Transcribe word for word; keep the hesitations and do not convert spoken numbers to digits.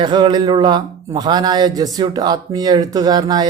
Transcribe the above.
രേഖകളിലുള്ള മഹാനായ ജസ്യൂട്ട് ആത്മീയ എഴുത്തുകാരനായ.